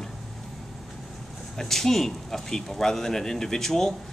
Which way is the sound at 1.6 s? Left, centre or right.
Centre.